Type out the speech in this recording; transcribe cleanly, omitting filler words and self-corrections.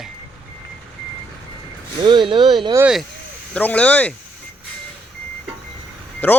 เลยเลยเลย ตรงเลย ตร